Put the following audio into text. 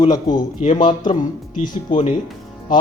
ఏమాత్రం తీసిపోని.